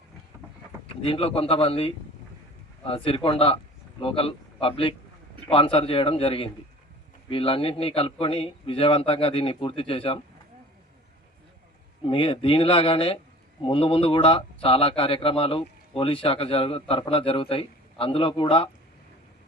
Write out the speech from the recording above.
దీంట్లో కొంతమంది Sirikonda local public sponsor చేయడం జరిగింది. వీళ్ళన్నింటినీ కలుపుకొని విజయవంతంగా దీన్ని పూర్తి చేశాం. దీనిలాగానే ముందు ముందు కూడా చాలా కార్యక్రమాలు పోలీస్ శాఖ తరఫున జరుగుతాయి. అందులో కూడా.